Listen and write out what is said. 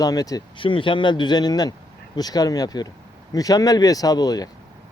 Azameti, şu mükemmel düzeninden bu çıkarımı yapıyorum. Mükemmel bir hesabı olacak.